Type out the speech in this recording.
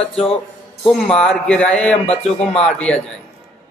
बच्चों को मार गिराए, हम बच्चों को मार दिया जाए।